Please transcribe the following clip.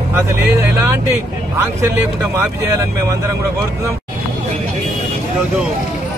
అసలు ఎలాంటి ఆంక్షలు లేకుండా మాఫీ చేయాలని మేము అందరం కూడా కోరుతున్నాం. ఈరోజు